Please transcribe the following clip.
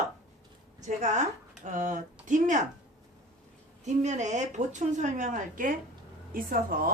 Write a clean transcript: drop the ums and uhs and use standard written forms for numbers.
제가 뒷면에 보충 설명할 게 있어서.